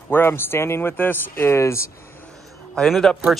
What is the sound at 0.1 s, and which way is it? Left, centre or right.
Speech, left.